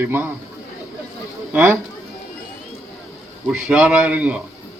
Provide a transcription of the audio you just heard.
தெரியுமா? உஷாரா இருங்க.